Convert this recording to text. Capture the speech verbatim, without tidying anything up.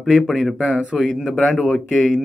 Play பண்ணியிருப்பேன். So இந்த brand okay.